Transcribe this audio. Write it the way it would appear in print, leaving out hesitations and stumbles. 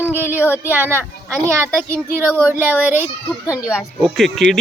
गेली होती आणि आता किमती रग ओढल्यावरही खूप थंडी वाजते. Okay, KD.